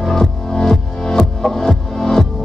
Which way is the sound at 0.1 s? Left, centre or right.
Centre.